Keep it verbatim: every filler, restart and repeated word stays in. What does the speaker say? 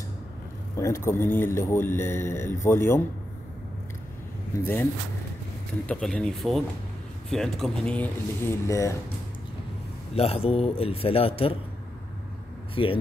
وعندكم هني اللي هو ال- ال volume. زين، تنتقل هني فوق، في عندكم هني اللي هي ال- لاحظوا الفلاتر في.